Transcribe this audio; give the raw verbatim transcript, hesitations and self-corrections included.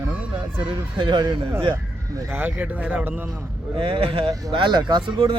ചെറിയൊരു പരിപാടി ഉണ്ട്. കേട്ട് നേരെ അവിടെ നിന്ന് വന്നതാണ്. ഏ, അല്ല, കാസർഗോഡ്.